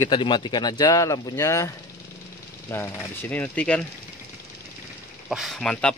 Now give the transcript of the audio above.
Kita dimatikan aja lampunya. Nah, di sini nanti kan, wah mantap.